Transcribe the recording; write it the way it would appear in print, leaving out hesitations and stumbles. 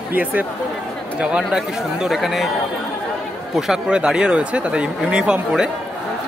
BSF জওয়ানরা কি সুন্দর এখানে পোশাক পরে দাঁড়িয়ে রয়েছে, তাদের ইউনিফর্ম পরে।